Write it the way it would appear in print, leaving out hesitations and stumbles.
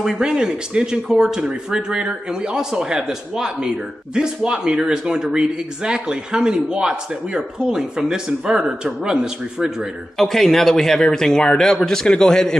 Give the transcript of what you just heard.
We ran an extension cord to the refrigerator, and we also have this wattmeter. This wattmeter is going to read exactly how many watts that we are pulling from this inverter to run this refrigerator. Okay, now that we have everything wired up, we're just going to go ahead and